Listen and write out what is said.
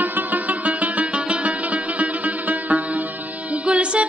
गुलशन।